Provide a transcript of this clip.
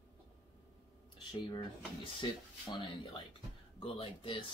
A shaver, and you sit on it and you like go like this.